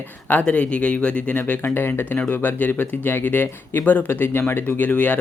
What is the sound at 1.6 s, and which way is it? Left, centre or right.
Speech, left.